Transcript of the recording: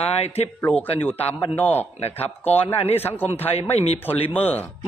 ที่ปลูกกันอยู่ตามบ้านนอกนะครับ ก่อนหน้านี้สังคมไทยไม่มีโพลิเมอร์